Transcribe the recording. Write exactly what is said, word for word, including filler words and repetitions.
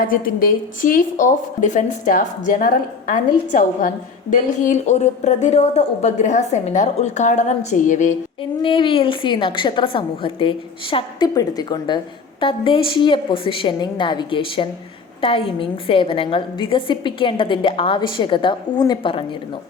രാജ്യത്തിന്റെ Chief of Defence Staff General Anil Chauhan ഡൽഹിയിൽ ഒരു പ്രതിരോധ ഉപഗ്രഹ സെമിനാർ ഉദ്ഘാടനം ചെയ്യവേ N A V L C നക്ഷത്ര സമൂഹത്തെ ശക്തിപ്പെടുത്തിക്കൊണ്ട് തദ്ദേശീയ positioning, navigation, timing സേവനങ്ങൾ വികസിപ്പിക്കേണ്ടതിന്റെ ആവശ്യകത ഊന്നിപ്പറഞ്ഞിരുന്നു.